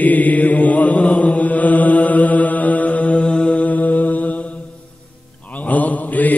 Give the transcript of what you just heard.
ومرمى.